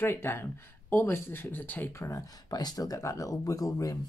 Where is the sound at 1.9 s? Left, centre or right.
Left.